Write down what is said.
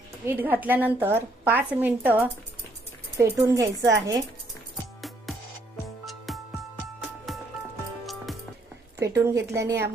मीठ घातल्यानंतर 5 मिनिटं फेटून घ्यायचं आहे. फेटून घेतल्याने.